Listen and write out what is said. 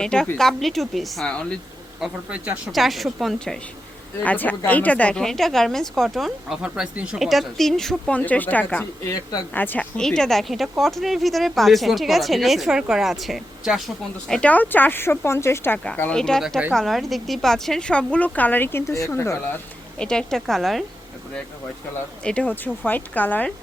এটা কাবলি two piece. হ্যাঁ, only offer price 450। 450। আচ্ছা, এইটা দেখেন, এটা garments cotton. Offer price 350। এটা 350 টাকা। এই একটা। আচ্ছা, এইটা দেখেন, এটা কটনের ভিতরে পাচ্ছেন, ঠিক আছে, লেস ওয়ার্ক করা আছে। 450 টাকা। এটাও 450 টাকা। এটা একটা কালার দেখতেই পাচ্ছেন, সবগুলো কালারই কিন্তু সুন্দর। এটা একটা কালার, এরপরে একটা হোয়াইট কালার। এটা হচ্ছে হোয়াইট কালার।